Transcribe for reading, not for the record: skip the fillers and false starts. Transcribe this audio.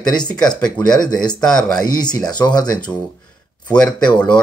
Características peculiares de esta raíz y las hojas en su fuerte olor.